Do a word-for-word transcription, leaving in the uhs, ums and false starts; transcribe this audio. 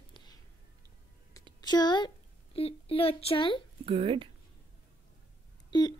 च लोचल. गुड.